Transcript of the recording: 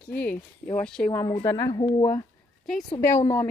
Aqui eu achei uma muda na rua. Quem souber o nome